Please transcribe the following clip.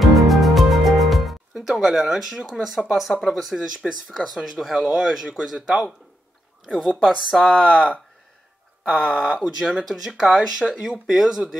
Então, galera, antes de começar a passar para vocês as especificações do relógio e coisa e tal, eu vou passar o diâmetro de caixa e o peso.